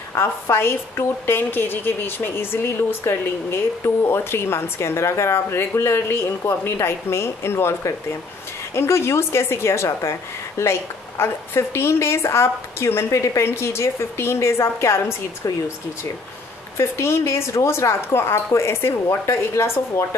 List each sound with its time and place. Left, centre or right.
0.1 s a woman's voice: left
16.7 s a woman's voice: left